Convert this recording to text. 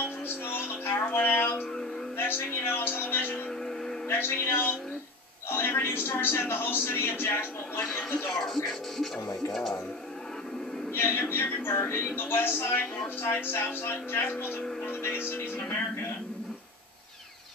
From school, the power went out. Next thing you know, on television. Next thing you know, every news story said the whole city of Jacksonville went in the dark. Oh my god. Yeah, everywhere. The west side, north side, south side. Jacksonville's one of the biggest cities in America.